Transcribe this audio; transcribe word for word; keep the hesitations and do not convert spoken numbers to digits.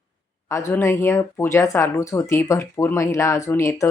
अजूनही पूजा चालूच होती. भरपूर महिला अजून येत.